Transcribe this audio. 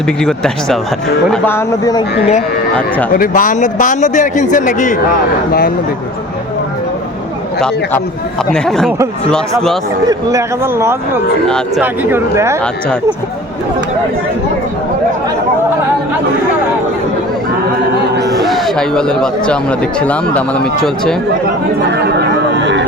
বিক্রি করতে আসছে আবার। উনি 52 দিয়ে নাকি কিনে। আচ্ছা। উনি 52 দিয়ে কিনছেন নাকি? 52 দিয়ে। তো আপনি এখন লস লস। লেখা লস বলছি। আচ্ছা। কি করু দেখ। আচ্ছা আচ্ছা। সাইওয়ালের বাচ্চা আমরা দেখছিলাম, দামাদামি চলছে।